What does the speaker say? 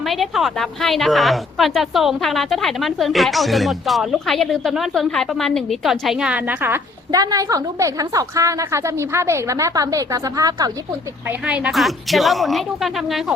ไม่ได้ถอดรับให้นะคะ ก่อนจะส่งทางร้านจะถ่ายน้ำมันเฟืองท้ายออกจนหมดก่อน ลูกค้าอย่าลืมเติมน้ำมันเฟืองท้ายประมาณ 1 ลิตรก่อนใช้งานนะคะ ด้านในของดุมเบรกทั้งสองข้างนะคะ จะมีผ้าเบรกและแม่ปั๊มเบรกตามสภาพเก่าญี่ปุ่นติดไปให้นะคะเดี๋ยวเราหมุนให้ดูการทำงานของ